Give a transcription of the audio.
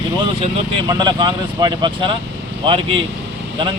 ఈరోజు చందుర్తి మండల కాంగ్రెస్ పార్టీ పక్షాన వారికి ఘనంగా.